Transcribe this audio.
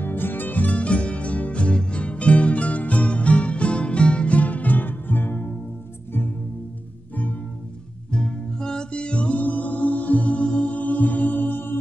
Adiós.